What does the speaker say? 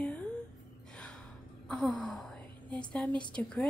Yeah? Oh, is that Mr. Gray?